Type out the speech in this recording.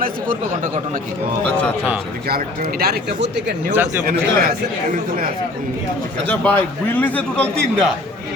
পূর্ব ঘন্টা ঘটনা কি? আচ্ছা আচ্ছা। এটা আরেকটা পত্রিকার নিউজ। আচ্ছা ভাই, বিল নিচে টোটাল তিনটা।